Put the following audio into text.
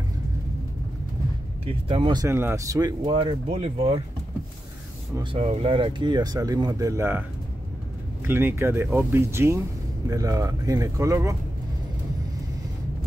Aquí estamos en la Sweetwater Boulevard. Vamos a hablar aquí, ya salimos de la clínica de OB-GYN, de la ginecólogo.